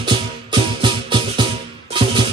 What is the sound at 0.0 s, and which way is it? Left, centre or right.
Music, centre.